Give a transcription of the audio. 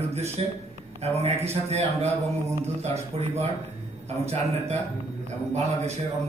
উদ্দেশ্যে এবং একই সাথে আমরা বঙ্গবন্ধু, তার পরিবার এবং চার নেতা এবং বাংলাদেশের অন্য।